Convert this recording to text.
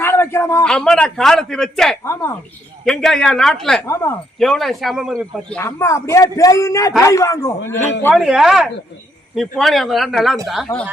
காலை வைக்கலாமா? அம்மா நான் காலத்தை வச்சேன். ஆமா. எங்க என் நாட்டுல ஆமா. எவ்வளவு சமம் இருக்கு பாத்தியா? அம்மா அப்படியே பேயின்னா பேய் வாங்கும். நீ போனிய அந்த நாடு நல்லா இருந்தா?